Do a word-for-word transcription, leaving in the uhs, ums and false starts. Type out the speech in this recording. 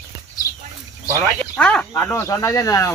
ભણવા. હા. આટલો સોના છે ને.